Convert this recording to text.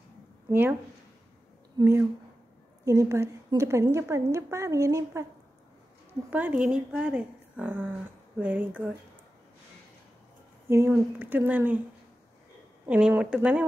Meow meow, என்னை பாரு, இங்கே பாரு, இங்கே பாரு, இங்கே பாரு, என்னை பாரு, இங்கே பாரு, என்னை பாரு. ஆ, very good. என்னை உனக்கு பிடிக்கும் தானே? என்னை மட்டும் தானே?